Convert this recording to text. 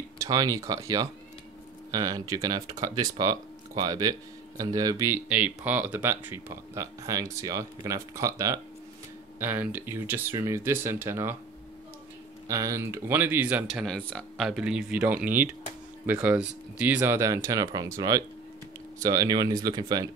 Tiny cut here, and you're going to have to cut this part quite a bit, and there'll be a part of the battery part that hangs here. You're going to have to cut that, and you just remove this antenna. And one of these antennas I believe you don't need, because these are the antenna prongs, right? So anyone who's looking for